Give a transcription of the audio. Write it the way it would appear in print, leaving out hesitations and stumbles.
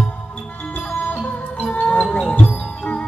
ร้องอะไรอ่ะ